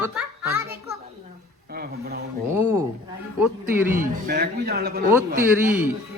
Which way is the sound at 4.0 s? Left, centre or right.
Right.